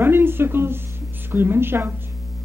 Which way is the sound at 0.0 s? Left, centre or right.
Right.